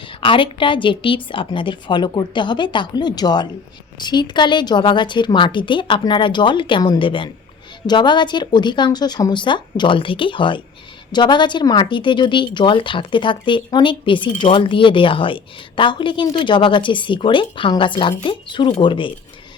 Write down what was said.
আরেকটা যে টিপস আপনাদের ফলো করতে হবে তা হলো জল। শীতকালে জবা গাছের মাটিতে আপনারা জল কেমন দেবেন? জবা গাছের অধিকাংশ সমস্যা জল থেকেই হয়। জবা গাছের মাটিতে যদি জল থাকতে থাকতে অনেক বেশি জল দিয়ে দেয়া হয়, তাহলে কিন্তু জবা গাছের শিকড়ে ফাঙ্গাস লাগতে শুরু করবে।